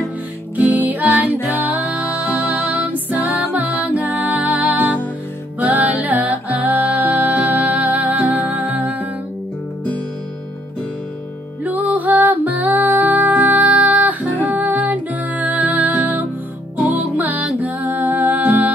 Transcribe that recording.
Giandam sa mga balaan. Luha mahanaw ug mga